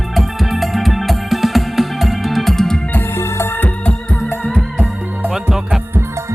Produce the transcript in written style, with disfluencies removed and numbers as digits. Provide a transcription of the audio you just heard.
ฝนตกครับ